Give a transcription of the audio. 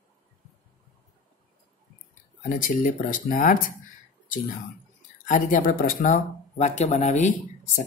અને છેલ્લે પ્રશ્નાર્થ ચિહ્ન. આ રીતે આપણે પ્રશ્ન વાક્ય બનાવી શકીએ.